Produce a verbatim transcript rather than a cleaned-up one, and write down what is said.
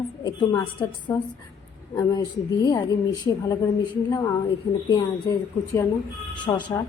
একটু mustard sauce দিয়ে আগে মিশিয়ে ভালো করে মিশিয়ে নিলাম। আর এখানে পেঁয়াজের কুচিয়ানো শসা।